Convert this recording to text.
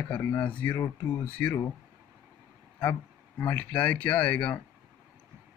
कर लेना 0 to 0। अब मल्टीप्लाई क्या आएगा?